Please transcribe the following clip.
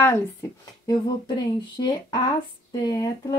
Alice, eu vou preencher as pétalas.